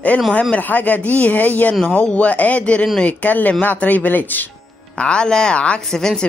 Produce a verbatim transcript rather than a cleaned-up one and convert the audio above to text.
المهم الحاجة دي هي ان هو قادر انه يتكلم مع تريبل اتش، على عكس فينس.